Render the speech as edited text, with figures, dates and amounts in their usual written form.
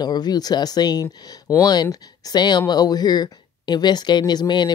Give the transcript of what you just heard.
No review till I seen one Sam over here investigating this man.